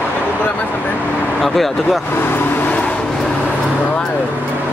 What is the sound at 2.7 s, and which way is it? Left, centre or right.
Vehicle, left.